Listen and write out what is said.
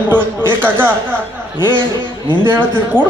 ಏ ಕಾಕ, ಏ ನಿಂದೆ ಹೇಳ್ತೀನಿ ಕೂಡ್.